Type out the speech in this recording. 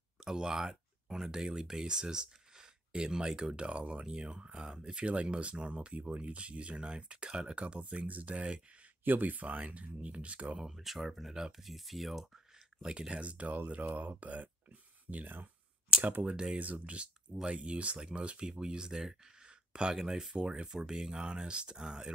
a lot on a daily basis, it might go dull on you. If you're like most normal people and you just use your knife to cut a couple things a day, you'll be fine, and you can just go home and sharpen it up if you feel like it has dulled at all. But, you know, a couple of days of just light use, like most people use their pocket knife for, if we're being honest,